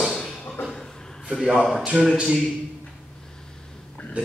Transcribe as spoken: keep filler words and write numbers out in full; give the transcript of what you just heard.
For the opportunity.